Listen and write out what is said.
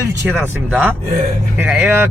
위치에 달았습니다. 예. 그러니까 에어.